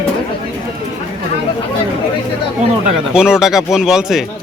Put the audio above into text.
15 টাকা। 15 টাকা পন বলছে।